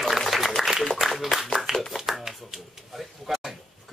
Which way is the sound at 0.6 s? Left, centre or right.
Centre.